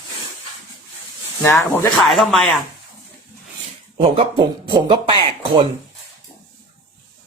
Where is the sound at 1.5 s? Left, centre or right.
Centre.